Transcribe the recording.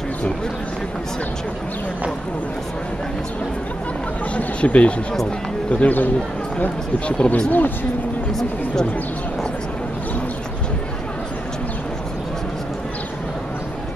Și pe aici și caută. Tot timpul e și problemă.